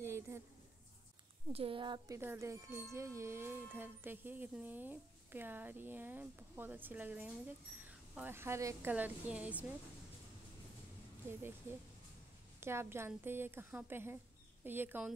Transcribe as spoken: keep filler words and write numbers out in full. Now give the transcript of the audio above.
ये इधर ये आप इधर देख लीजिए, ये इधर देखिए कितनी प्यारी हैं, बहुत अच्छी लग रही हैं मुझे और हर एक कलर की हैं इसमें। ये देखिए, क्या आप जानते हैं ये कहाँ पे हैं, ये कौन।